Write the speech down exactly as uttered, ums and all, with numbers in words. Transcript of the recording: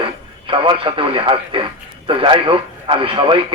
সবার সাথে উনি হাসতেন। তো যাই হোক, আমি সবাইকে।